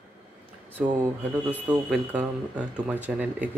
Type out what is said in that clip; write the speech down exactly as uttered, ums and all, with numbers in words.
So hello दोस्तों, welcome to my channel again.